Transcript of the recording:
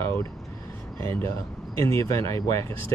And in the event I whack a